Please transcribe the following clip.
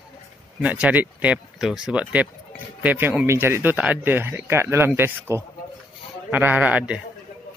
Nak cari tape tu sebab tape yang Umbing cari tu tak ada dekat dalam Tesco. Harap-harap ada.